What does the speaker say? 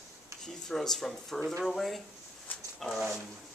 He throws from further away.